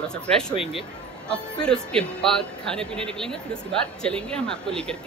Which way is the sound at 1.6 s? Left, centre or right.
Centre.